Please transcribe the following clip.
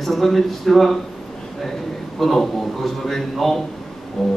3番目としては、この鹿児島弁の。